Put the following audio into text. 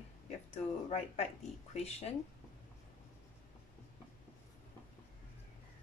You have to write back the equation.